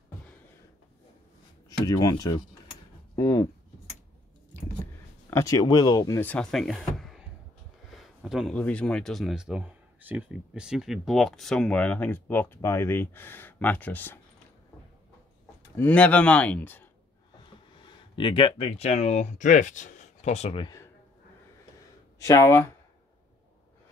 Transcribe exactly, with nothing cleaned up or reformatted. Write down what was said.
Should you want to. Ooh. Actually, it will open it, I think. I don't know the reason why it doesn't is though. It seems to be, it seems to be blocked somewhere, and I think it's blocked by the mattress. Never mind. You get the general drift, possibly. Shower.